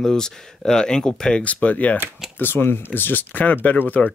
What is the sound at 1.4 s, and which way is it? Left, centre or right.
Speech, left.